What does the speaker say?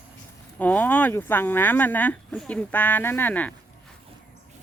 อ๋อ อยู่ฝั่งน้ำมันนะ มันกินปลานั่นน่ะ